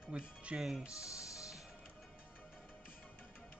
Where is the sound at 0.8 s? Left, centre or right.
Left.